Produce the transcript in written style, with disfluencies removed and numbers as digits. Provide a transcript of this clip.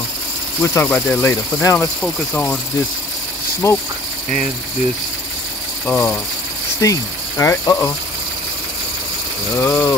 We'll talk about that later. For now, let's focus on this smoke and this steam. All right. Uh-oh. Oh.